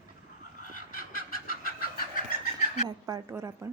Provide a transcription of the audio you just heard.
Back पार्टवर आपण.